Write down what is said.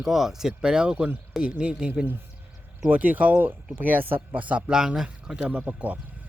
ก็เสร็จไปแล้วทุกคนอีกนี่เป็น ตัวที่เขาตัวแพรสับรางนะเขาจะมาประกอบ